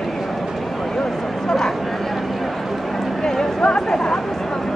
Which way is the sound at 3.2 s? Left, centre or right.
Centre.